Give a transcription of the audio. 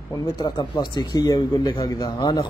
والمطرقه البلاستيكية ويقول لك هكذا. أنا.